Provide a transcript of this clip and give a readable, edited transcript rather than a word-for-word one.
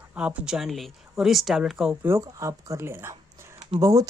आप जान ले और इस टैबलेट का उपयोग आप कर लेना। बहुत।